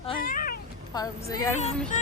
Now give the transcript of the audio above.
Ay, Faruk bize gelmemiş.